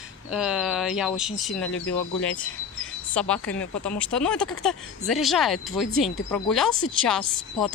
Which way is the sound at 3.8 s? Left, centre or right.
Centre.